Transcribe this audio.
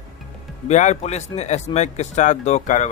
Bihar police ने smack के साथ दो कारोबारी।